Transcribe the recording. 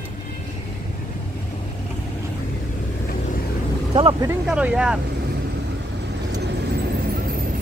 चलो फिटिंग करो यार।